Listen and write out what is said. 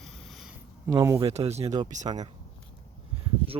No mówię, to jest nie do opisania.